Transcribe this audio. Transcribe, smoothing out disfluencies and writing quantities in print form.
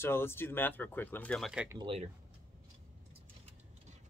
So let's do the math real quick. Let me grab my calculator.